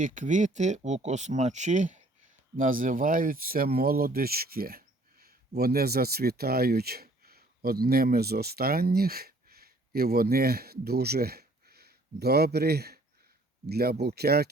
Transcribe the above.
Квіти у космачі називаються молодички. Вони зацвітають одними з останніх, і вони дуже добрі для букетів.